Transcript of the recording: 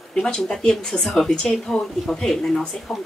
Nếu mà chúng ta tiêm sờ sờ ở phía trên thôi thì có thể là nó sẽ không.